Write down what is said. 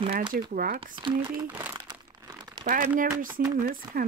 Magic rocks, maybe? But I've never seen this kind